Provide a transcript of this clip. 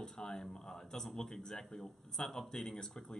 Time. It doesn't look exactly, it's not updating as quickly.